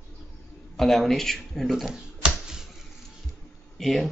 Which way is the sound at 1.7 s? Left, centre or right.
Centre.